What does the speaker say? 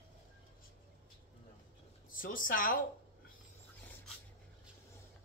Số 6.